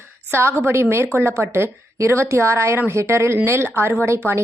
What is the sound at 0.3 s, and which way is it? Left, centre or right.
A woman's voice, right.